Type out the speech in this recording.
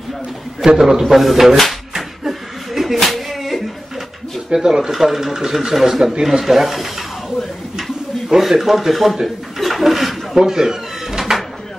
Respétalo a tu padre otra vez. Respétalo a tu padre y no te sientes en las cantinas, carajo. Ponte, ponte, ponte. Ponte.